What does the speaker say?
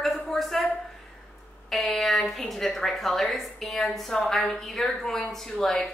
Of the corset and painted it the right colors. And so I'm either going to like